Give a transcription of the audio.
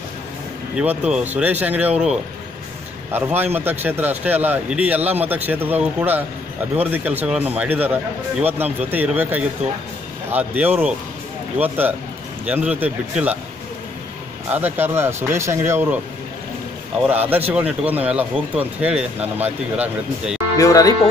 ಇವತ್ತು ಸುರೇಶ್ ಅಂಗಡಿ ಅವರು ಅರಭಾವಿ ಮತಕ್ಷೇತ್ರ ಅಷ್ಟೇ ಅಲ್ಲ, ಇಡೀ ಎಲ್ಲ ಮತಕ್ಷೇತ್ರದಾಗೂ ಕೂಡ ಅಭಿವೃದ್ಧಿ ಕೆಲಸಗಳನ್ನು ಮಾಡಿದ್ದಾರೆ. ಇವತ್ತು ನಮ್ಮ ಜೊತೆ ಇರಬೇಕಾಗಿತ್ತು. ಆ ದೇವರು ಇವತ್ತು ಜನರ ಜೊತೆ ಬಿಟ್ಟಿಲ್ಲ. ಆದ ಕಾರಣ ಸುರೇಶ್ ಅಂಗಡಿ ಅವರು ಅವರ ಆದರ್ಶಗಳನ್ನ ಇಟ್ಕೊಂಡು ನಾವೆಲ್ಲ ಹೋಗ್ತು ಅಂತ ಹೇಳಿ ನನ್ನ ಮಾತಿಗೆ ವಿರಾಮ ಹೇಳ್ತೀನಿ. ಜೈ. Bureau report.